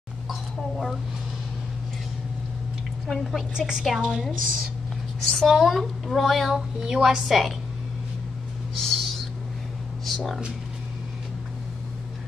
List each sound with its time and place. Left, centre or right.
0.3 s a sound: centre
3.1 s a child's voice: centre
3.5 s a woman's voice: centre
3.8 s a child's voice: centre
5.2 s a child's voice: centre
8.7 s owl: centre
10.0 s speech: centre